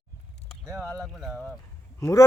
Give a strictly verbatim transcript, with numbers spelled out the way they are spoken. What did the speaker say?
দেও আর লাগবে না। মুরো।